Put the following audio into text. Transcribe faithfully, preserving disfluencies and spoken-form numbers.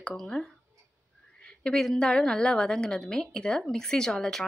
இப்போ இது இந்த அளவு நல்லா வதங்கினதுமே இதை மிக்சி ஜாரில் ட்ரா.